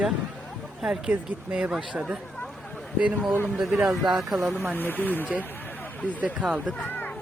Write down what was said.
Herkes gitmeye başladı. Benim oğlum da biraz daha kalalım anne deyince biz de kaldık.